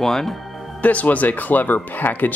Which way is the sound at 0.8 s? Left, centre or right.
Left.